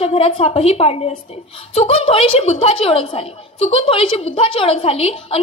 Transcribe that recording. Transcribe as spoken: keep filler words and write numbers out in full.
घरात सापही पाळले असते. चुकून थोडीशी बुद्धाची ओळख झाली, चुकून थोडीशी बुद्धाची ओळख झाली. आणि.